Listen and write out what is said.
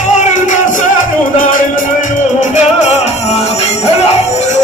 المساني ودار العيون.